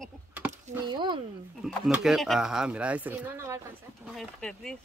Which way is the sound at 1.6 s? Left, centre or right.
Centre.